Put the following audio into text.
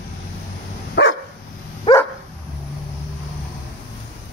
(no speech)